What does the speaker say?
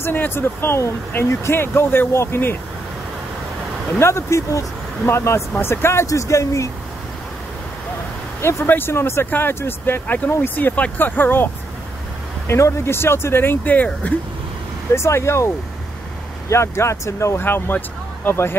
Answer the phone and you can't go there walking in. Another people, my psychiatrist gave me information on a psychiatrist that I can only see if I cut her off in order to get shelter that ain't there. It's like, yo, y'all got to know how much of a